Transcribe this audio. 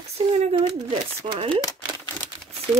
Next, I'm gonna go with this one. See